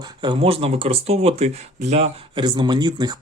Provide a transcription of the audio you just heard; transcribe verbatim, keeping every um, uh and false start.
Е, Можна використовувати для різноманітних.